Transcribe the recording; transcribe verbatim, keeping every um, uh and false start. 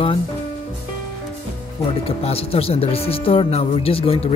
For the capacitors and the resistor. Now we're just going to